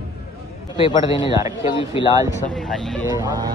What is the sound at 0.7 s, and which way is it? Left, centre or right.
Speech, centre.